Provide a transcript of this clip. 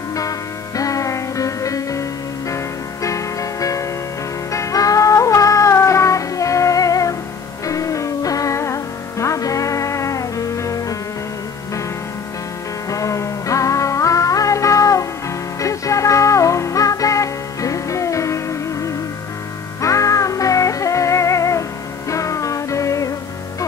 My daddy knee. Oh, what I'd give to have my daddy with me. Oh, how I long to sit on my daddy's knee. I miss him, my dear.